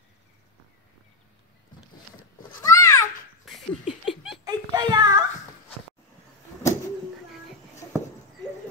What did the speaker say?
Bak. Ya.